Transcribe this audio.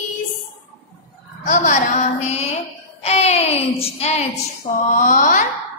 अब आ रहा है H. H for.